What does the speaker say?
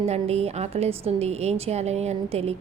అండి, ఆకలేస్తుంది, ఏం చేయాలని అని తెలియక.